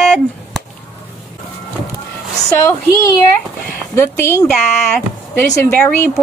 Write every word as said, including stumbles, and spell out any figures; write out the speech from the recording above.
So here, the thing that that is very important.